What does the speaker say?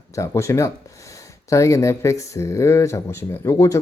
자, 보시면 자, 이게 fx. 자, 보시면 요거.